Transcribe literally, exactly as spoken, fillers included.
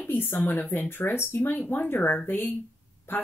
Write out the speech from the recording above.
Be someone of interest. You might wonder, are they